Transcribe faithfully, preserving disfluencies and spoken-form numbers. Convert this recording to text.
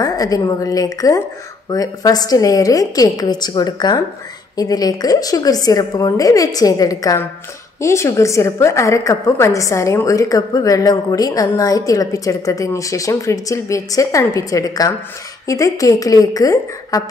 അതിന് മുകളിലേക്ക് first layer cake വെച്ച് കൊടുക്കാം. ഇതിലേക്ക് ഷുഗർ സിറപ്പ് കൊണ്ട് വെച്ച് ചെയ്തെടുക്കാം. ഈ ഷുഗർ സിറപ്പ് അര കപ്പ് പഞ്ചസാരയും ഒരു കപ്പ് വെള്ളം കൂടി നന്നായി തിളപ്പിച്ചെടുത്തതിന് ശേഷം ഫ്രിഡ്ജിൽ വെച്ച് തണുപ്പിച്ചെടുക്കാം. ഇത് കേക്കിലേക്ക്.